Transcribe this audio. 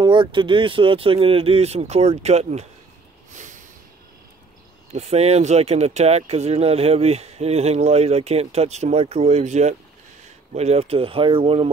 Work to do, so that's what I'm going to do, some cord cutting. The fans I can attack because they're not heavy. Anything light, I can't touch the microwaves yet. Might have to hire one of